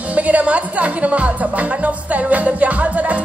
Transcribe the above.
Me give them heart attack in my altar back. Enough style where them can't alter that.